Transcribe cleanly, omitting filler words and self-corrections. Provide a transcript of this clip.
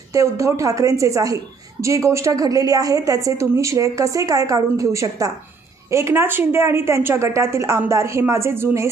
ते उद्धव ठाकरेंचेच आहे. जी गोष्ट घडलेली आहे त्याचे तुम्ही श्रेय कसे काय काढून घेऊ शकता? एकनाथ शिंदे आणि त्यांच्या गटातील आमदार हे माझे जुने.